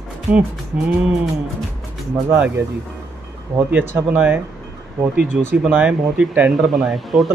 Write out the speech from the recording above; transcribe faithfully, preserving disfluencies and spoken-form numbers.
हम्म मज़ा आ गया जी। बहुत ही अच्छा बना है, बहुत ही जूसी बना है, बहुत ही टेंडर बना है। टोटल।